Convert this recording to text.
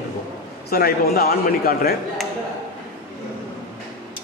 இருக்கும். ஸோ நான் இப்போ வந்து ஆன் பண்ணி காட்டுறேன்.